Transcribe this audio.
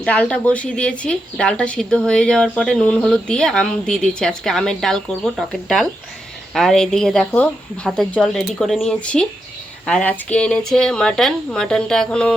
ডালটা বসিয়ে দিয়েছি, ডালটা সিদ্ধ হয়ে যাওয়ার পরে নুন হলুদ দিয়ে আম দিয়ে দিয়েছি। আজকে আমের ডাল করব, টকের ডাল। আর এদিকে দেখো ভাতের জল রেডি করে নিয়েছি। আর আজকে এনেছে মাটন, মাটনটা এখনও।